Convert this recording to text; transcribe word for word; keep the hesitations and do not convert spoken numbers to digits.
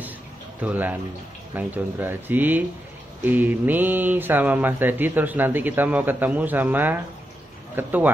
Dolan nang Condro Aji ini sama Mas Teddy, terus nanti kita mau ketemu sama ketua.